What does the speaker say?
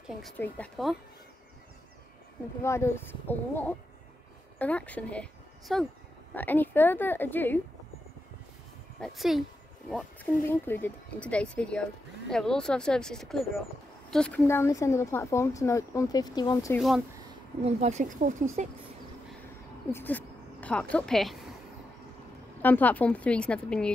King Street Depot and provide us a lot of action here. So, without any further ado, let's see what's going to be included in today's video. Yeah, we'll also have services to Clitheroe. Just come down this end of the platform to note 150, 121, 156, 426. It's just parked up here. And platform 3's never been used.